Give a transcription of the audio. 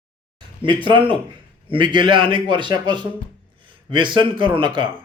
मित्रांनो, मी गेल्या अनेक वर्षापासून व्यसन करू नका.